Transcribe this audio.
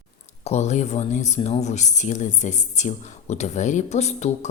Коли вони знову сіли за стіл, у двері постукали.